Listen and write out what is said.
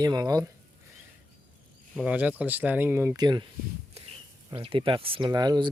Bemalol murojaat qilishlaring mumkin. Tepa qismlari o'zi.